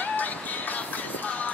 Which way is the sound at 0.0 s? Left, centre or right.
Left.